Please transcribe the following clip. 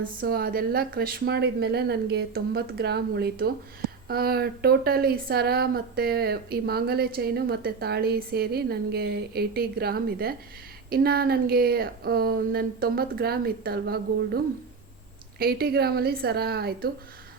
So ಅದೆಲ್ಲ crush ಮಾಡಿದ ಮೇಲೆ ನನಗೆ 90 ಗ್ರಾಮ್ ಉಳೀತು. ಟೋಟಲ್ ಈ ಸರ ಮತ್ತು ಈ ಮಾಂಗಲ್ಯ ಚೈನು ಮತ್ತು ತಾಳಿ ಸೇರಿ ನನಗೆ 80 ಗ್ರಾಮ್ ಇದೆ. ಇನ್ನು ನನಗೆ ನನ್ನ 90 ಗ್ರಾಮ್ ಇತ್ತಲ್ವ ಗೋಲ್ಡು, 80 ಗ್ರಾಮಲ್ಲಿ ಸರ ಆಯಿತು.